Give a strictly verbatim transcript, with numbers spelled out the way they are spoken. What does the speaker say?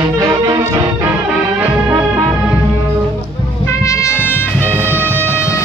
(no speech)